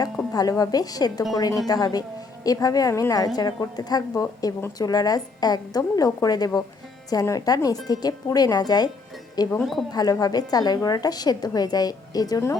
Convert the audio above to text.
খুব ভালোভাবে সেদ্ধ করে নিতে হবে। এভাবে আমি নাড়াচাড়া করতে থাকবো এবং চুলার আঁচ একদম লো করে দেব, যেন এটা নিচ থেকে পুড়ে না যায় এবং খুব ভালোভাবে চালের গুঁড়াটা সেদ্ধ হয়ে যায়। এজন্য।